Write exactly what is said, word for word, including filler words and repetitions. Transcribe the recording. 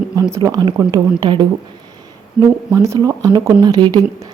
మనసులో అనుకుంటూ ఉంటాడు. నువ్వు మనసులో అనుకున్న రీడింగ్.